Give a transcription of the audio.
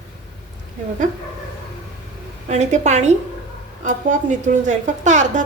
हे बघा, आणि ते पाणी आपोआप निथळून जाईल. फक्त अर्धा.